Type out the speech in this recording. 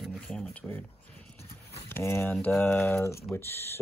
In the camera, it's weird. And which